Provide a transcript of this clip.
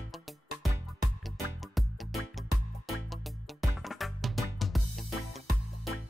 (no speech)